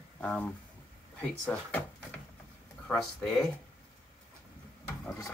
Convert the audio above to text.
Pizza crust there. I'll just